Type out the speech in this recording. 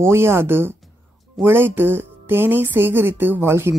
ஓயாது உழைத்து தேனை சேகரித்து வாழ்கின்றன.